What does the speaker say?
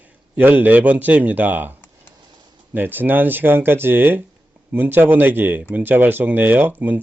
14번째입니다. 네, 지난 시간까지 문자 보내기, 문자 발송 내역,